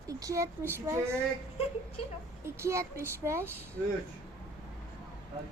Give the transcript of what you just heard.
2.75. 2.75. 3.